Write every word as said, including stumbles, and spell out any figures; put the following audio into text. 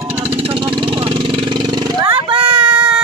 Bye-bye!